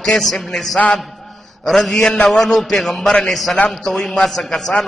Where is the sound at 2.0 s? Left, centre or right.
Centre.